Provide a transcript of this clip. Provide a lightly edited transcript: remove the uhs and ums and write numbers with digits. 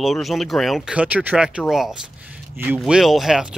Loader's on the ground, cut your tractor off. You will have to